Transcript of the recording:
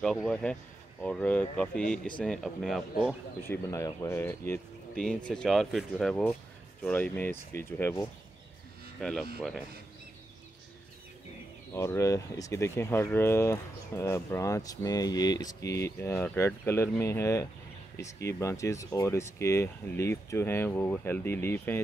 लगा हुआ है और काफ़ी इसने अपने आप को खुशी बनाया हुआ है। ये 3 से 4 फीट जो है वो चौड़ाई में इसकी जो है वो फैला हुआ है। और इसके देखें हर ब्रांच में ये इसकी रेड कलर में है इसकी ब्रांचेस और इसके लीफ जो हैं वो हेल्दी लीफ हैं।